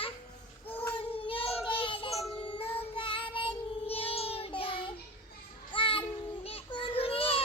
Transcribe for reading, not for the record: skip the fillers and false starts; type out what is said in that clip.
കുഞ്ഞു കിടന്നു കരഞ്ഞൂടെ. കുഞ്ഞ്.